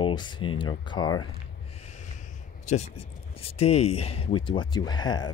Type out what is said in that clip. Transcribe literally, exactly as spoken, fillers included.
Holes in your car. Just stay with what you have.